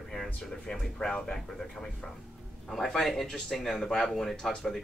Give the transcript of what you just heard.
Parents or their family proud back where they're coming from. I find it interesting that in the Bible, when it talks about the